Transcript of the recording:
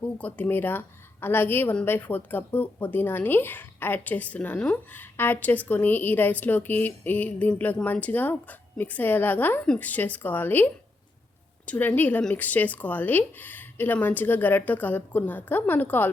కొత్తిమీర, అలాగే 1/4 cup పుదీనాని add చేస్తున్నాను. యాడ్ చేసుకొని ఈ రైస్లోకి దీంట్లోకి మంచిగా మిక్స్ అయ్యేలాగా మిక్స్ చేసుకోవాలి. చూడండి, ఇలా మిక్స్ చేసుకోవాలి. ఇలా మంచిగా గరిటతో కలుపుకున్నాక మనకు.